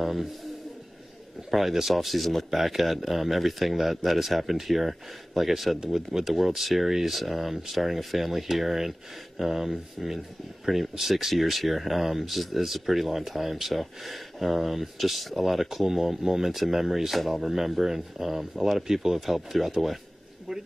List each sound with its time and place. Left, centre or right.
0.0 s a man's voice: centre
1.5 s speech: centre